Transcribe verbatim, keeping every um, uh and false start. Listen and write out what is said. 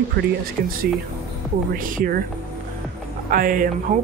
Pretty, as you can see over here. I am hoping.